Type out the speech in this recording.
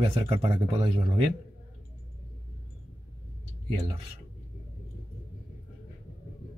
Voy a acercar para que podáis verlo bien. Y el dorso.